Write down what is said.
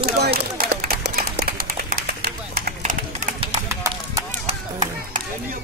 2 point.